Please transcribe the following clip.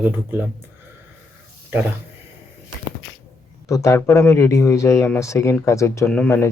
ঢুকলাম। টাটা। তো তারপর আমি রেডি হয়ে যাই আমার সেকেন্ড কাজের জন্য, মানে।